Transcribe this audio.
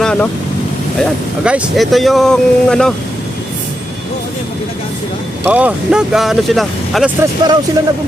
Ano? Ayan. Ah, guys, ito yung ano. Oo, ano sila. Alas 3 pa raw sila nag